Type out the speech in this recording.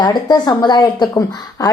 அடுத்த சமுதாயத்துக்கும்.